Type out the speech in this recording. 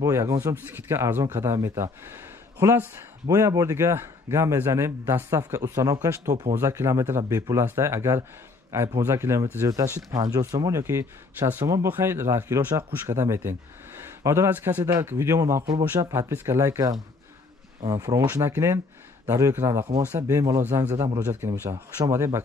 Бо ягон сум скидка арзон карда мета. Хулас, бо як бор дига гап мезанем, доставка, установкаш то 15 километр бепул аст. Агар ай 15 километр зиёдтар шид, 50 сомон ёки 60 сомон, бо хай раҳкироша қуш карда метен. Бародарон, аз касе дар видеомо маъқул боша, подписка, лайка фаромӯш накунен. Дар рӯи экран рақам аст, бемалол занг зада муроҷиат кунем мешавад. Хуш омадед ба.